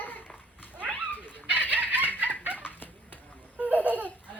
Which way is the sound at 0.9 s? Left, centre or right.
Left.